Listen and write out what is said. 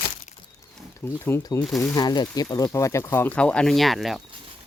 ถุง ถุง ถุง ถุง หาเลือกเก็บเอาโลด เพราะว่าเจ้าของเขาอนุญาตแล้ว